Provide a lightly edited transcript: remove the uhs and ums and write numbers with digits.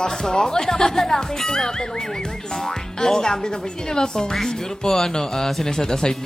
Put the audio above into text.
O, dapat lalaki tinatanong muna, di ba? Yung dami naman Sino ba po? Siguro po, ano, sineset aside.